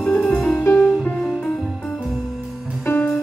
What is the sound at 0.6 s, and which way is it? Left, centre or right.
Music, left.